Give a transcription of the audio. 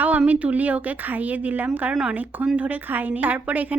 তাও আমি তুলিয়ে ওকে খাইয়ে দিলাম, কারণ অনেকক্ষণ ধরে খাইনি। তারপর এখানে।